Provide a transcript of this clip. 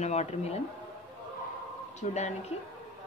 Water melon చూడడానికి.